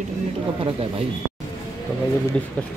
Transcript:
Metre का फर्क है भाई। तो भाई अभी डिस्कस।